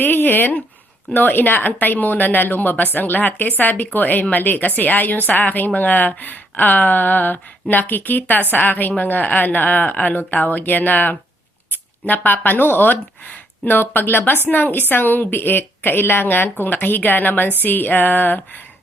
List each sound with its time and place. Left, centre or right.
0.0 s a woman's voice: left